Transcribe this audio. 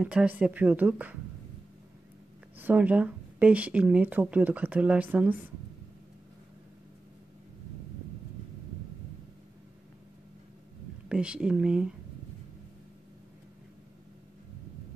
Ters yapıyorduk. Sonra 5 ilmeği topluyorduk hatırlarsanız. 5 ilmeği.